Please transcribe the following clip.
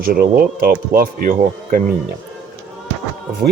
Джерело та обклав його камінням.